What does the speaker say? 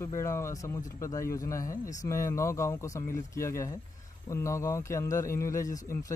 बेड़ा समूह जल प्रदाय योजना है, इसमें 9 गांवों को सम्मिलित किया गया है। उन 9 गांवों के अंदर इन विलेज।